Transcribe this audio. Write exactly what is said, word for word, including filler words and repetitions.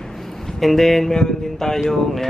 And then, meron din tayong, ayan,